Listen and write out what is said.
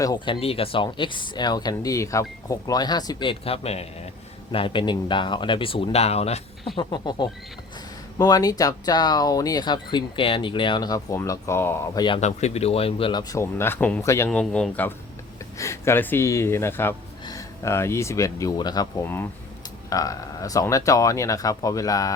6 Candy กับ 2 XL Candy ครับ 651 ครับแหม ได้ไป 1 ดาว ได้ไป 0 ดาวนะ เมื่อวานนี้จับเจ้านี่ครับครีมแกนอีกแล้วนะครับผมแล้วก็พยายามทำคลิปวิดีโอให้เพื่อนรับชมนะ ผมก็ยังงงๆกับ Galaxy นะครับ21 อยู่นะครับผม สองหน้าจอเนี่ยนะครับ พอเวลา